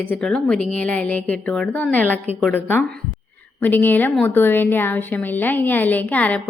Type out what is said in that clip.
വെച്ചിട്ടുള്ള മുരിങ്ങയില അതിലേക്ക് ഇട്ട് കൊടുത്ത് ഒന്ന് ഇളക്കി കൊടുക്കാം. മുരിങ്ങയില മൂത്ത് പോവേണ്ട ആവശ്യമില്ല. ഇനി അതിലേക്ക് അരപ്പ്.